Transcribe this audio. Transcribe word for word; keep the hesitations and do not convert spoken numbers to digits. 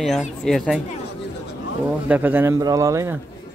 Ya, ertang. O, dapadan ham bir olaylik.